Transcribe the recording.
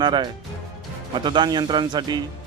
आहे. मतदान यंत्रांसाठी.